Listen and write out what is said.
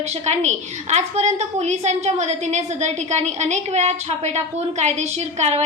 रक्षकांनी आजपर्यंत पोलिसांच्या मदतीने सदर ठिकाणी अनेक वेळा छापे टाकून कायदेशीर कारवाई.